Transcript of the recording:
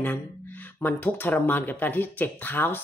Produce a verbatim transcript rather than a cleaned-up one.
นั้น มันทุกข์ทรมานกับการที่เจ็บเท้า